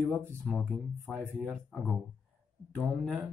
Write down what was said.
Give up smoking 5 years ago. Tom ने।